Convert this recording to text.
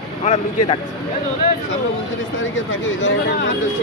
আমরা লুকিয়ে থাকছি। সামনে 29 তারিখে তাকে 11টার মধ্যে।